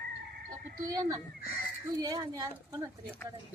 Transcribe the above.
तू ये ना, तू ये आणि आज कोणातरी.